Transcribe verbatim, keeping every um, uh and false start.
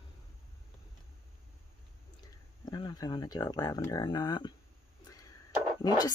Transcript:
I don't know if I want to do a lavender or not. You just